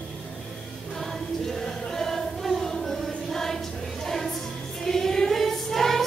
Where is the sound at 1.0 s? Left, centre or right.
Centre.